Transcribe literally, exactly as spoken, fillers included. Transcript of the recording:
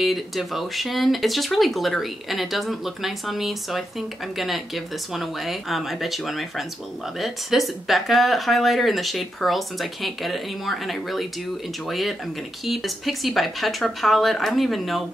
Devotion. It's just really glittery and it doesn't look nice on me, so I think I'm gonna give this one away. Um, I bet you one of my friends will love it. This Becca highlighter in the shade Pearl, since I can't get it anymore and I really do enjoy it, I'm gonna keep. This Pixi by Petra palette, I don't even know